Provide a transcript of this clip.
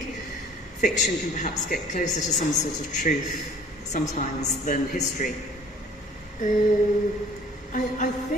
Fiction can perhaps get closer to some sort of truth sometimes than history? I